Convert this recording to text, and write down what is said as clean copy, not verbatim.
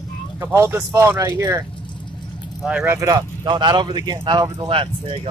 Come hold this phone right here. All right, rev it up. No, not over the lens. There you go.